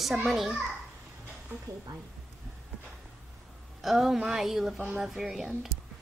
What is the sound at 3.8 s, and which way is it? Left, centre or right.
A woman's voice, centre.